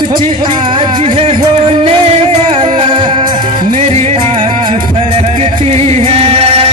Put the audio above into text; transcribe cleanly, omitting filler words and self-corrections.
कुछ आज है होने वाला, मेरी आँख फड़कती है।